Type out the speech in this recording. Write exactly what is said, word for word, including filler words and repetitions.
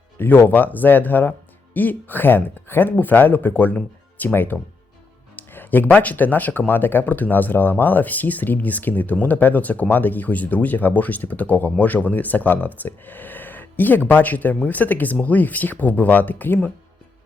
Льова за Едгара і Хенк. Хенк був реально прикольним тімейтом. Як бачите, наша команда, яка проти нас грала, мала всі срібні скіни, тому, напевно, це команда якихось друзів або щось типу такого, може, вони соклановці. І як бачите, ми все-таки змогли їх всіх повбивати, крім.